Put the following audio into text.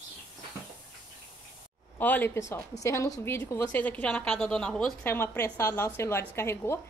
Olha, pessoal, encerrando o vídeo com vocês aqui já na casa da Dona Rosa, que saiu uma apressada lá, o celular descarregou.